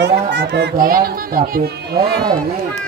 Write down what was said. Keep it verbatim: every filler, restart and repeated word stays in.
Atau gawang David oh ini.